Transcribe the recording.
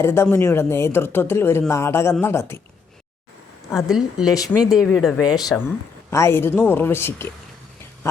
ഭരതമുനിയുടെ നേതൃത്വത്തിൽ ഒരു നാടകം നടത്തി. അതിൽ ലക്ഷ്മി ദേവിയുടെ വേഷം ആയിരുന്നു ഉർവശിക്ക്.